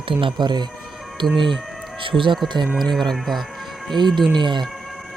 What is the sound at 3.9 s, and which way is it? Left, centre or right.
Speech, right.